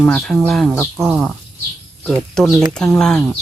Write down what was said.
มาข้างล่างแล้วก็ เกิดต้นเล็กข้างล่าง